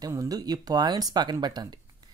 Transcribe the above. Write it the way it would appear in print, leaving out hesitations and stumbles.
ముందు ఈ పాయింట్స్ పక్కన పెట్టండి.